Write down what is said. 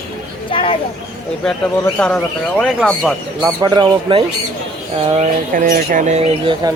4000। এই পেয়ারটা পড়বে 4000 টাকা। অনেক লাভবার্ড, লাভবার্ডের অভাব নাই। এখানে এখানে এই যে এখানে।